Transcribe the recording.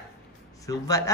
Subat.